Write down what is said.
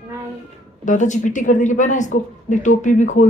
नहीं। दादाजी पिट्टी कर देंगे, पहना इसको। देख टोपी भी खोल।